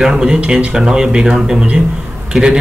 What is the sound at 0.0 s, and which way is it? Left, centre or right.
Speech, centre.